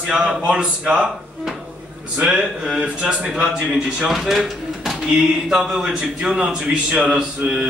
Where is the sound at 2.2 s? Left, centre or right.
Centre.